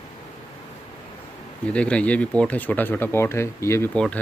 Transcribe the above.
ये देख रहे हैं, ये भी पॉट है, छोटा छोटा पॉट है, ये भी पॉट है।